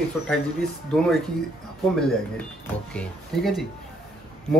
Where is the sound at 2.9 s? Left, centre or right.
Centre.